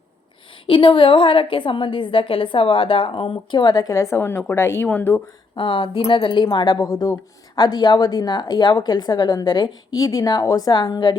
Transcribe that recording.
ಇನ್ನು ವ್ಯವಹಾರಕ್ಕೆ ಸಂಬಂಧಿಸಿದ ಮುಖ್ಯವಾದ ಕೆಲಸವನ್ನು ಕೂಡ ಈ ಒಂದು ದಿನದಲ್ಲಿ ಮಾಡಬಹುದು. ಅದು ಯಾವ ದಿನ, ಯಾವ ಕೆಲಸಗಳೆಂದರೆ ಈ ದಿನ ಹೊಸ ಅಂಗಡಿ.